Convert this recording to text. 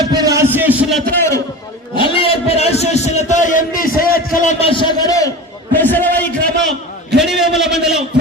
ఆశీస్సులతో, అలీ అక్బర్ ఆశీస్సులతో ఎండి సయ్యద్ కలాం బాషా గారు, పెసరవాయి గ్రామం, గడివేముల మండలం.